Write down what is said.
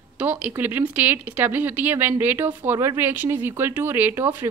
तो equilibrium state establish होती है when rate of forward reaction is equal to rate of।